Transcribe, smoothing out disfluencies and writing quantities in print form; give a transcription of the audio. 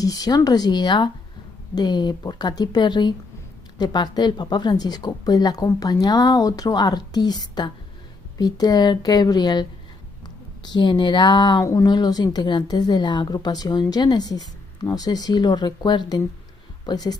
Bendición recibida por Katy Perry de parte del Papa Francisco, pues la acompañaba otro artista, Peter Gabriel, quien era uno de los integrantes de la agrupación Genesis. No sé si lo recuerden, pues.